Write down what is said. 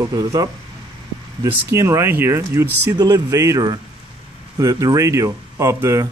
Focus the top. The skin right here, you'd see the levator, the radial of the